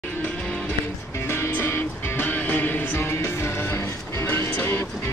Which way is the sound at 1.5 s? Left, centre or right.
Left.